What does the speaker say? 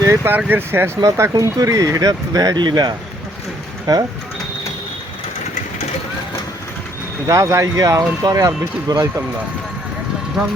এই পার্কের শেষ মাথা কোন তুরি এটা তো দেখাইলি না। হ্যাঁ, যা যাই গিয়া, এখন তোরে আর বেশি ঘোরাইতাম না।